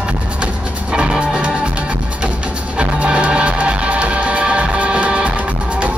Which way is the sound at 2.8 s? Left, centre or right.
Right.